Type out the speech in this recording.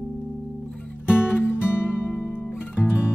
(no speech)